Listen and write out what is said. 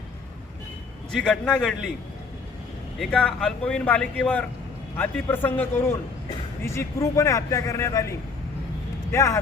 जी घटना घडली, एका अल्पवयीन बालिकेवर अतिप्रसंग करून तिची क्रूरपणे हत्या करण्यात आली. त्या.